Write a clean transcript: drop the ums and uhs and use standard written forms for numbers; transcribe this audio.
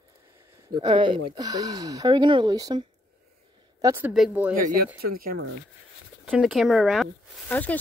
They're pooping like crazy. How are we gonna release them? That's the big boy. Here, you have to turn the camera around. Turn the camera around. I was gonna.